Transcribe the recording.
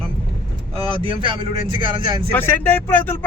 അധികം family audience കയറാൻ chance. പക്ഷെ എന്റെ അഭിപ്രായത്തിൽ.